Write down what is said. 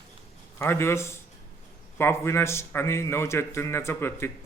हा दिवस पापविनाश आणि नवचैतन्याचा प्रतीक.